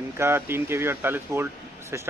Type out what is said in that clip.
इनका 3 kV 48 volt system.